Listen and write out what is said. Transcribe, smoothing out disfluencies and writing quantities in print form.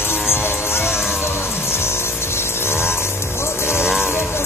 Otra.